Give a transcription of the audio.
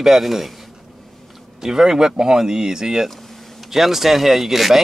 About anything. You're very wet behind the ears. Do you understand how you get a bank?